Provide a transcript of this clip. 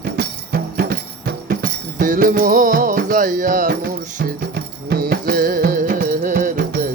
দিল মোজাইয়া মুর্শিদ নিজের।